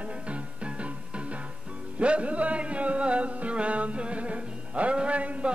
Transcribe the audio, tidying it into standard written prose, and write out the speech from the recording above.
Just let your love surround her, a rainbow.